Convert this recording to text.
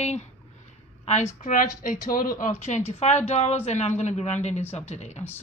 I scratched a total of $25, and I'm going to be rounding this up today. I'm